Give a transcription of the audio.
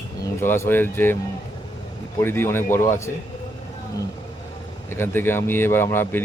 জলাশয়ের যে পরিধি অনেক বড় আছে। এখান থেকে আমি এবার আমরা বেরিয়ে।